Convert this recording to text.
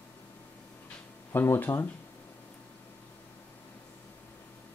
One more time.